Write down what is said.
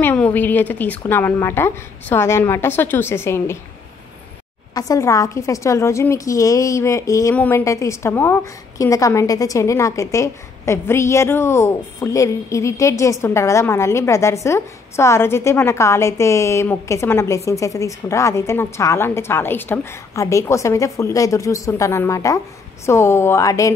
మేము వీడియో అయితే తీసుకున్నాం అనమాట. సో అదే అనమాట. సో చూసేసేయండి. అసలు రాఖీ ఫెస్టివల్ రోజు మీకు ఏ మూమెంట్ అయితే ఇష్టమో కింద కమెంట్ అయితే చేయండి. నాకైతే every year full irritate చేస్తుంటారు కదా మనల్ని బ్రదర్స్. సో ఆ రోజైతే మన కాలు అయితే మొక్కేసి మన బ్లెస్సింగ్స్ అయితే తీసుకుంటారు. అదైతే నాకు చాలా అంటే చాలా ఇష్టం. ఆ డే కోసం అయితే ఫుల్గా ఎదురు చూస్తుంటాను అనమాట. సో ఆ డే.